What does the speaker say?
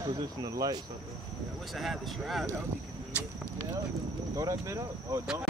Position the lights up there. I wish I had the shroud. That would be convenient. Yeah, throw that bit up. Oh, don't.